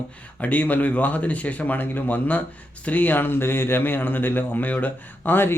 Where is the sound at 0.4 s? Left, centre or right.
Left.